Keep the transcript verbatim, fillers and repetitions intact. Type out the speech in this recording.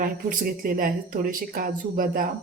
Dry fruits घेतलेले आहेत, थोडेसे काजू, बदाम.